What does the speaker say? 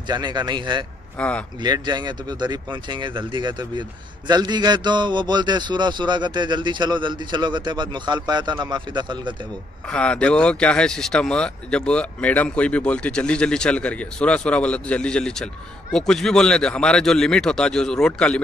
जाने का नहीं है। हाँ, लेट जाएंगे तो भी उधर ही पहुंचेंगे, जल्दी गए तो भी, जल्दी गए तो वो बोलते हैं सूरा सूरा कहते जल्दी चलो जल्दी चलो कहते, बाद मुखाल पाया था ना माफ़ी दखल कहते वो। हाँ देखो क्या है सिस्टम, जब मैडम कोई भी बोलती जल्दी जल्दी चल करके, सुरा सुरा बोला तो जल्दी जल्दी चल, वो कुछ भी बोलने दे, हमारा जो लिमिट होता है, जो रोड का लिमिट।